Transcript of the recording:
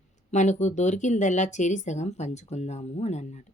మనకు దొరికిందల్లా చెరి సగం పంచుకుందాము అని అన్నాడు.